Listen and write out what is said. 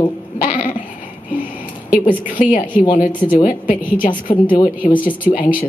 Bah. It was clear he wanted to do it, but he just couldn't do it. He was just too anxious.